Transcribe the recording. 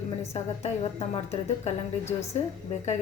ಮನೆ ಸ್ವಾಗತ. ಇವತ್ತು ನಾವು ಮಾಡ್ತಿರೋದು ಕಲ್ಲಂಗಡಿ ಜ್ಯೂಸ್. ಬೇಕಾಗಿ.